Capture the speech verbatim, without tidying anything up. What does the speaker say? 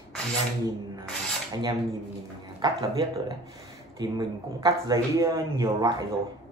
Anh em nhìn, anh em nhìn mình cắt là biết rồi đấy. Thì mình cũng cắt giấy nhiều loại rồi.